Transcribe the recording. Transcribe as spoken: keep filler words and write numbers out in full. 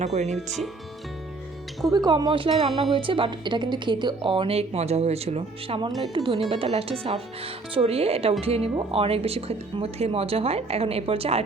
করে নিচ্ছি। খুবই কম মশলায় রান্না হয়েছে, বাট এটা কিন্তু খেতে অনেক মজা হয়েছিল। সামান্য একটু ধনিয়া পাতা লাস্টে সার্ভ ছড়িয়ে এটা উঠিয়ে নেব। অনেক বেশি খেতে মজা হয়। এখন এ পর্যায়ে।